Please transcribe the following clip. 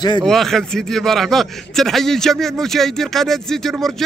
واخا سيدي مرحبا. تنحيي جميع المشاهدين قناة زيتون مرجان.